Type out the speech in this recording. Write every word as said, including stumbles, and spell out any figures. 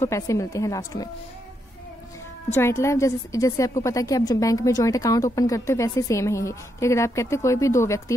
पैसे मिलते हैं लास्ट में। जॉइंट लाइफ, जैसे जैसे आपको पता है कि आप जो बैंक में joint account open करते हो वैसे सेम है ये कि अगर आप कहते हैं कोई भी दो व्यक्ति।